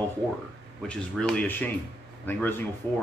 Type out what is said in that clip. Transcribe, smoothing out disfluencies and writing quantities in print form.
horror, which is really a shame. I think Resident Evil 4